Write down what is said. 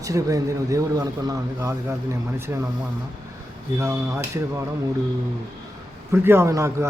ఆశ్చర్యపోయింది, నువ్వు దేవుడు అనుకున్నావు. కాదు కాదు, నేను మనిషినేనమ్మా అన్నా. ఇక ఆమె ఆశ్చర్యపోవడం మూడు ఇప్పటికీ ఆమె నాకు.